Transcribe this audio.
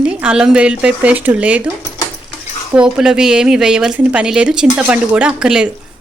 అల్లం వెల్లుల్లిపాయ పేస్ట్ లేదు, పోపులు అవి ఏమీ వేయవలసిన పని లేదు, చింతపండు కూడా అక్కర్లేదు.